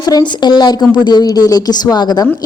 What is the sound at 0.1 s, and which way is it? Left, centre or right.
A woman's voice, left.